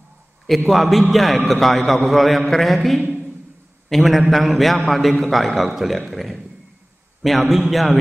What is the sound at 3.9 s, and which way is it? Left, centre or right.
A man's voice, centre.